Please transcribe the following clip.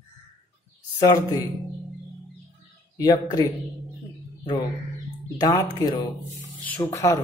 सर्दी, यकृत रोग, दांत के रोग, सूखा।